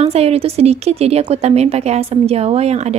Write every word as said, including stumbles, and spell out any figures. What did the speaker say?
Sayur itu sedikit, jadi aku tambahin pakai asam jawa yang ada.